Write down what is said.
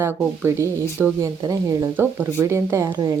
ಹೋಗಬೇಡಿ, ಇದ್ದೋಗಿ ಅಂತಲೇ ಹೇಳೋದು, ಬರಬೇಡಿ ಅಂತ ಯಾರೂ ಹೇಳಲ್ಲ.